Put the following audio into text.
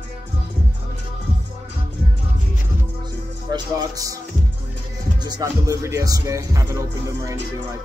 Fresh box. Just got delivered yesterday. Haven't opened them or anything like